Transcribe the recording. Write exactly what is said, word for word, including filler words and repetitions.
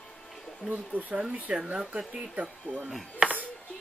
のりこさみしゃなかていたっこはな。